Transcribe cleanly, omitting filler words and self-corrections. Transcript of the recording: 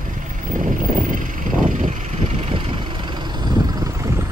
(no speech)